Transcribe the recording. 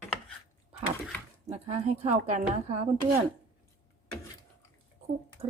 ผัดนะคะให้เข้ากันนะคะเพื่อนๆคลุกเค